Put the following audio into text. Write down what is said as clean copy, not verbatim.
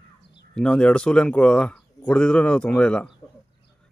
ಇನ್ನೊಂದು ಎರಡು ಸೂಲೇನು ಕೊಡ್ದಿದ್ರು ನಾವು ತೊಂದರೆ ಇಲ್ಲ.